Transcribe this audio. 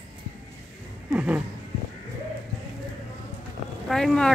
Primark.